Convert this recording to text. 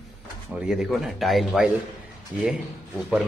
और ये देखो ना टाइल वाइल ये ऊपर।